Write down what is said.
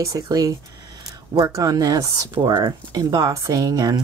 Basically work on this for embossing and